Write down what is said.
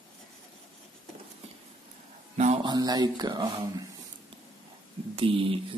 Now, unlike the